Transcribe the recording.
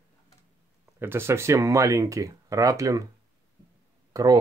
Это совсем маленький ратлин.